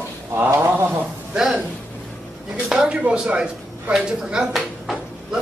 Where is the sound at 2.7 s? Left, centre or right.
Centre.